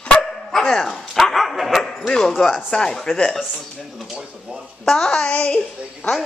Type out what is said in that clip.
Well, we will go outside for this. Bye. I'm